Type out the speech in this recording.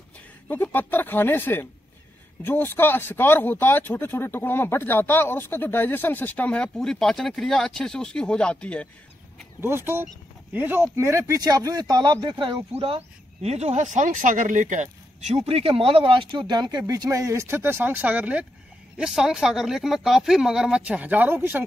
क्योंकि पत्थर खाने से जो उसका शिकार होता है छोटे छोटे टुकड़ों में बट जाता है और उसका जो डाइजेशन सिस्टम है, पूरी पाचन क्रिया अच्छे से उसकी हो जाती है। दोस्तों ये जो मेरे पीछे आप जो ये तालाब देख रहे हो पूरा, ये जो है शंख सागर लेक है। शिवपुरी के माधव राष्ट्रीय उद्यान के बीच में ये स्थित है शंख सागर लेक। इस शंख सागर लेक में काफी मगरमच्छ है, हजारों की संख्या।